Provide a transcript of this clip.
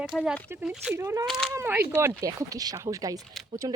দেখা যাচ্ছে, তুমি ছিল না। মাই গড, দেখো কি সাহস গাইস, প্রচণ্ড।